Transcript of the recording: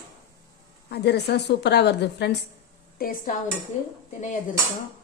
அதிரசம் சூப்பராக வருது ஃப்ரெண்ட்ஸ், டேஸ்ட்டாகவும் இருக்குது திணை அதிரசம்.